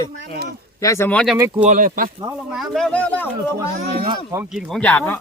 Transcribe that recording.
ยายสมอนยังไม่กลัวเลยไป น้องลงน้ำเร็วเร็วเร็ว กลัวทำไมเนาะของกินของอยากเนาะ